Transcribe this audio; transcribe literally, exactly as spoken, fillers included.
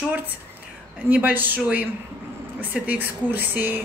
Шортс небольшой с этой экскурсией.